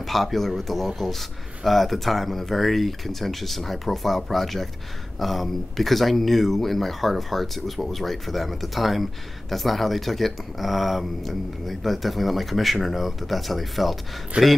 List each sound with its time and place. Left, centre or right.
0.0 s speech: centre
14.3 s a man's voice: right